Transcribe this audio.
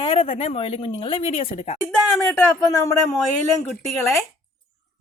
നേരെ തന്നെ മുയലും കുഞ്ഞുങ്ങളുടെ വീഡിയോസ് എടുക്കാം. ഇതാണ് കേട്ടോ അപ്പൊ നമ്മുടെ മുയലും കുട്ടികളെ.